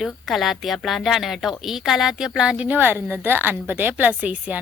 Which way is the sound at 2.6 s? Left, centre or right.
Right.